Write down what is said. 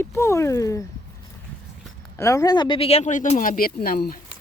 People. Alam mo, friends, bibigyan ko nito mga Vietnam.